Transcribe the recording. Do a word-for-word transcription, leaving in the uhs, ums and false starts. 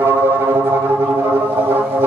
(no speech)